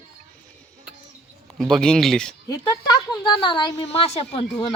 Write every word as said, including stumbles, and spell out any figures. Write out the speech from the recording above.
बघ इंग्लिश. इथं टाकून जाणार आहे मी माशा पण धुवून.